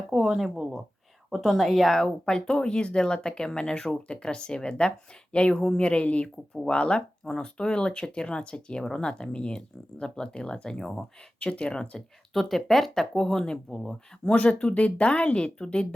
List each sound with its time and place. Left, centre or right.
0.1 s a woman's voice: centre
2.0 s speech: centre
11.3 s speech: left
12.3 s speech: centre
14.3 s speech: left